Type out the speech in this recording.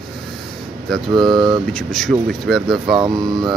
Dat we een beetje beschuldigd werden van